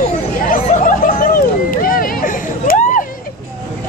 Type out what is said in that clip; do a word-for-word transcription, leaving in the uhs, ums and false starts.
Yes. Get it.